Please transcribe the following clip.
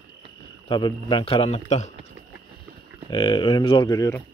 Tabii ben karanlıkta önümü zor görüyorum.